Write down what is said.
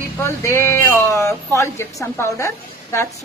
People, they call gypsum powder. That's